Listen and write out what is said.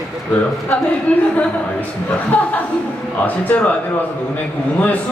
그래요? 네. 알겠습니다. 아, 실제로 아이들 와서 녹음했고 운호의.